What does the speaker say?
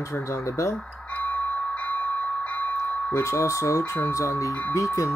Turns on the bell, which also turns on the beacon.